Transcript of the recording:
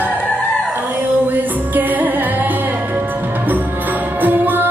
I always get.